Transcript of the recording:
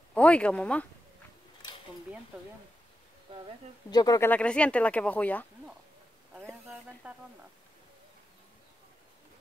Oiga, mamá. Con viento, viento. Pero a veces... Yo creo que la creciente es la que bajó ya. No, a veces son ventarronas.